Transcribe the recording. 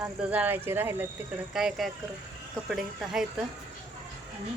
कागद जाळायचे राहिलं तिकडं. काय काय करू, कपडे इथं आहेत. आणि.